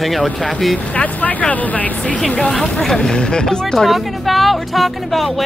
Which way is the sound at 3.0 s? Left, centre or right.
Left.